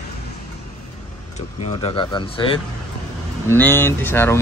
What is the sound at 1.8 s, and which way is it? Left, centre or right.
Speech, centre.